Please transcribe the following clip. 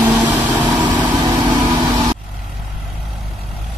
(no speech)